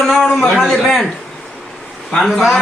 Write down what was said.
99 માં ખાલી પેન્ટ. 500.